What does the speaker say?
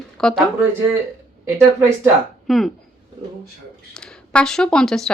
কত? তারপরে যে এটার প্রাইসটা ৳550।